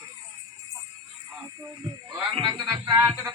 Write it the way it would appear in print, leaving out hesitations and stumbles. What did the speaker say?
ఓం.